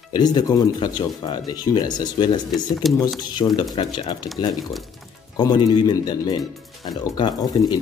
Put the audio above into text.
It is the common fracture of the humerus as well as the second most shoulder fracture after clavicle, common in women than men, and occur often in